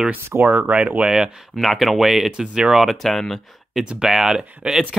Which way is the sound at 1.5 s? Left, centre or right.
Centre.